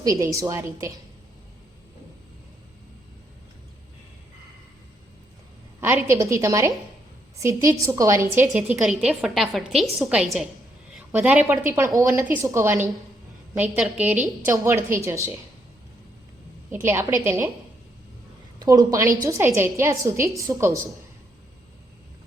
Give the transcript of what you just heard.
દઈશું આ રીતે. આ રીતે બધી તમારે સીધી જ સૂકવવાની છે, જેથી કરી તે ફટાફટથી સુકાઈ જાય. વધારે પડતી પણ ઓવર નથી સૂકવવાની, નહીતર કેરી ચવડ થઈ જશે. એટલે આપણે તેને થોડું પાણી ચૂસાઈ જાય ત્યાં સુધી જ સૂકવશું.